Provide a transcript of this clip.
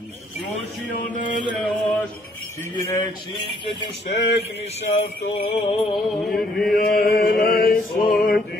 Πλούσιον έλεος τῇ γυναιξί καὶ τοῖς τέκνοις αὐτῶν. Κύριε ἐλέησον.